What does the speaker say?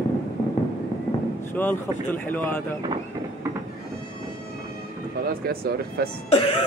شو هالخط الحلو هذا؟ خلاص كده الصواريخ فس.